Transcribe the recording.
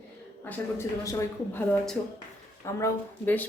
আশা করছি তোমরা সবাই খুব ভালো আছো। আমরাও বেশ।